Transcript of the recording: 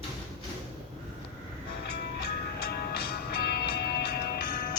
(no speech)